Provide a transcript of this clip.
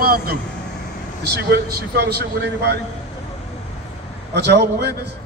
Mom do? Is she fellowship with anybody? A Jehovah's Witness?